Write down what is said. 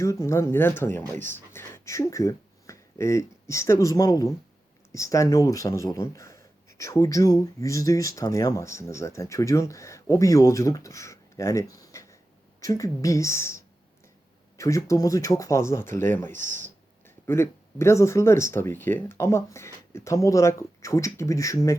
Neden tanıyamayız? Çünkü ister uzman olun, ister ne olursanız olun, çocuğu %100 tanıyamazsınız zaten. Çocuğun o bir yolculuktur. Yani çünkü biz çocukluğumuzu çok fazla hatırlayamayız. Böyle biraz hatırlarız tabii ki ama tam olarak çocuk gibi düşünmek.